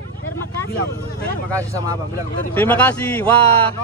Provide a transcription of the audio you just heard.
Terima kasih. Bilang terima kasih sama abang, bilang terima kasih. Wah.